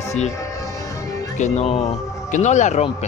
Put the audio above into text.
Decir que no la rompe.